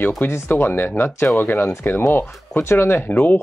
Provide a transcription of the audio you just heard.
翌日とかにね、なっちゃうわけなんですけども、こちらね、朗